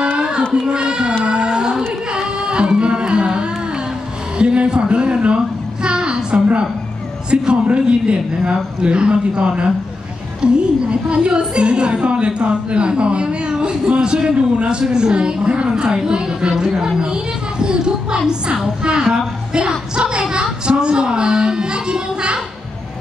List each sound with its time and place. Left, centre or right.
0.5 s a woman's voice: right
1.2 s music: right
4.4 s a woman's voice: right
5.9 s a sound: right
7.6 s a woman's voice: right
14.8 s a woman's voice: right
16.0 s a woman's voice: right
19.5 s a sound: right
20.6 s a child's voice: right